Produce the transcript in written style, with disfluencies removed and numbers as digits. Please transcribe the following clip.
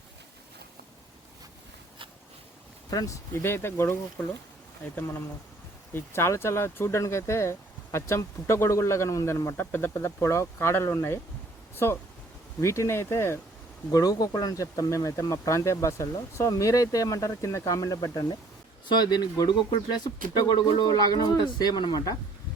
Friends, ఇదైతే గొడుగుకులు అయితే మనము ఇది చాలా చాలా చూడడానికి అయితే అచ్చం పుట్టగొడుగుల్లాగానే ఉందన్నమాట. పెద్ద పెద్ద పొడవు కాడలు ఉన్నాయి. సో వీటిని అయితే గొడుగు కొక్కులు అని చెప్తాం మేమైతే మా ప్రాంతీయ భాషల్లో. సో మీరైతే ఏమంటారో కింద కామెంట్లో పెట్టండి. సో దీనికి గొడుగుక్కులు ప్లస్ పుట్టగొడుగులు లాగానే ఉంటుంది సేమ్ అనమాట.